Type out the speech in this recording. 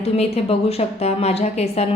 तुम्ही इथे बघू शकता माझ्या केसांवर.